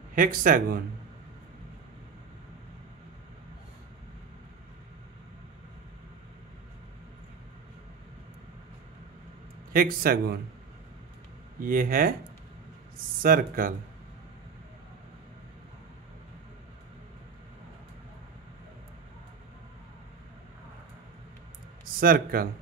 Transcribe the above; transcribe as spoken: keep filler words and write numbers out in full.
Hexagon, hexagon. ये है circle, circle.